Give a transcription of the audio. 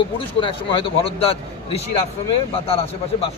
পুরুষ কোনো এক সময় হয়তো ভরদ্বাজ ঋষির আশ্রমে বা তার আশেপাশে বাস।